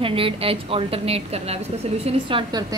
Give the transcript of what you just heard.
100H alternate करना है। अब इसका सोल्यूशन स्टार्ट करते हैं।